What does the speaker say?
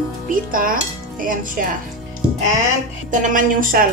Pita. Ayan siya. And ito naman yung